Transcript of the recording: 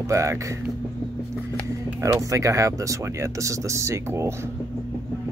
Back. I don't think I have this one yet. This is the sequel.